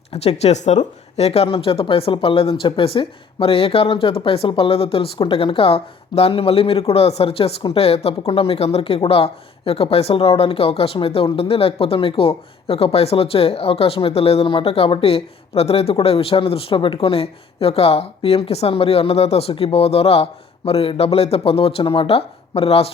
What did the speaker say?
Check చేస్తారు, ఏ కారణం చేత పైసలు పడలేదని చెప్పేసి. మరి ఏ కారణం చేత పైసలు పడలేదో తెలుసుకుంటే కనుక దాన్ని మళ్ళీ మీరు కూడా సరి చేసుకుంటే తప్పకుండా మీకు అందరికీ కూడా ఈ యొక్క పైసలు రావడానికి అవకాశం అయితే ఉంటుంది. లేకపోతే మీకు ఈ యొక్క పైసలు వచ్చే అవకాశం అయితే లేదనమాట. కాబట్టి ప్రతి రైతు కూడా ఈ విషయాన్ని దృష్టిలో పెట్టుకొని ఈ యొక్క పిఎం కిసాన్ మరియు అన్నదాత సుఖీభవ ద్వారా మరి డబ్బులు అయితే పొందవచ్చు అనమాట. మరి రాష్ట్ర.